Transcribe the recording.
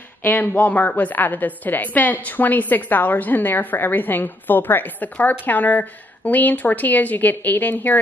And Walmart was out of this today. Spent $26 in there for everything full price. The carb counter lean tortillas, you get 8 in here.